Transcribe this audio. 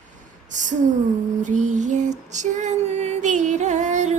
சூரிய சந்திரரும்.